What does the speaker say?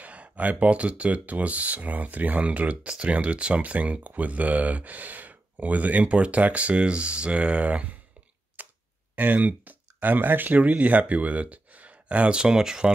I bought it, it was around 300 something with the import taxes, and I'm actually really happy with it. I had so much fun.